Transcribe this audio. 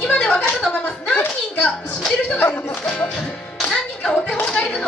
今で分かったと思います。何人か知ってる人がいるんです。何人かお手本がいるの。